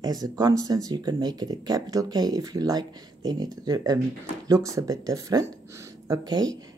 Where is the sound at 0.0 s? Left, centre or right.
Centre.